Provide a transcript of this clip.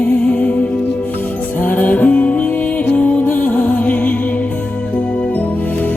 사랑으로 날.